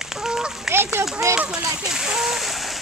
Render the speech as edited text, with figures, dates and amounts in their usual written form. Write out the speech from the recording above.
ए, त्यो ब्रेडको लागि।